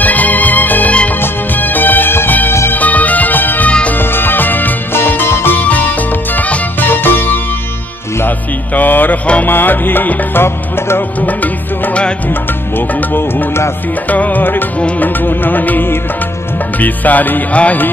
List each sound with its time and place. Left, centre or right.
0.0 s music: left
5.6 s music: left
8.7 s music: left
11.1 s music: left
12.3 s music: left
14.0 s music: left